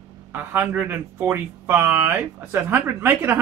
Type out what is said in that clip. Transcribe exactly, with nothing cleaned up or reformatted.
a hundred and forty-five. I said hundred, make it a